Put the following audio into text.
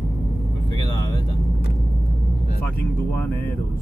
Pues fica't a la dreta. Fucking duaneros.